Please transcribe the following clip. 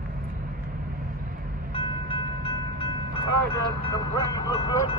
All right, them greens look good.